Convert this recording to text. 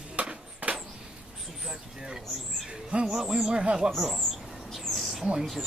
Huh, what, when, where, how, what girl? I'm gonna eat this.